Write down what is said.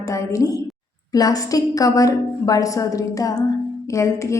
ಇದ್ದೀನಿ. Plastic cover ಬಳಸೋದ್ರಿಂದ ಹೆಲ್ತ್ಗೆ.